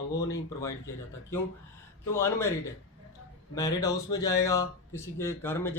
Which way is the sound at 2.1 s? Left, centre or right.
Centre.